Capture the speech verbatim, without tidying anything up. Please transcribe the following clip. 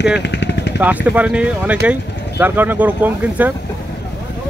আসতে পারেনি অনেকেই, যার কারণে গরু কম কিনছে।